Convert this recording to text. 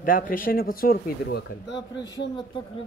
دا اپریشن یې په څو روپۍ در وکړ؟ دا اپریشن به تقریبا.